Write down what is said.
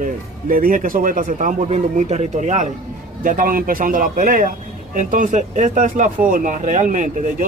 Le dije que esos betas se estaban volviendo muy territoriales. Ya estaban empezando la pelea. Entonces, esta es la forma realmente de yo